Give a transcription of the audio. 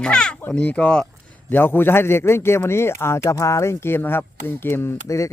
มากตอนนี้ก็เดี๋ยวครูจะให้เด็กเล่นเกมวันนี้อาจจะพาเล่นเกมนะครับ เล่นเกมเล็กๆ